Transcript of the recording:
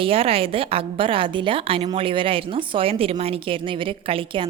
തയ്യാറായത് അക്ബർ, ആദില, അനുമോൾ ഇവരായിരുന്നു. സ്വയം തീരുമാനിക്കുകയായിരുന്നു ഇവർ കളിക്കാൻ.